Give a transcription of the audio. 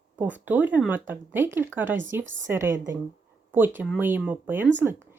Повторюємо так декілька разів всередині. Потім миємо пензлик.